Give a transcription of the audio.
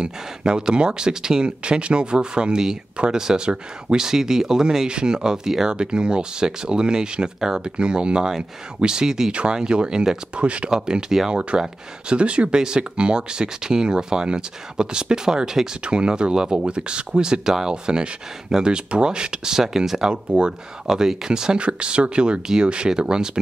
Now with the Mark 16 changing over from the predecessor, we see the elimination of the Arabic numeral 6, elimination of Arabic numeral 9. We see the triangular index pushed up into the hour track. So those are your basic Mark 16 refinements, but the Spitfire takes it to another level with exquisite dial finish. Now there's brushed seconds outboard of a concentric circular guilloche that runs beneath.